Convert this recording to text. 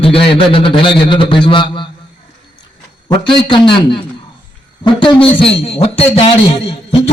என்ன என்ன டைலாக் என்னென்ன பேசுவா? ஒற்றை கண்ணன், ஒற்றை மீசை, ஒற்றை தாடி.